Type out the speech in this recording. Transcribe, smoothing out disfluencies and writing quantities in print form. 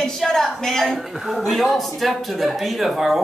Shut up, man. Well, we all step to the beat of our